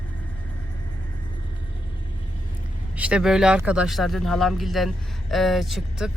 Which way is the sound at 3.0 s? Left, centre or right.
Centre.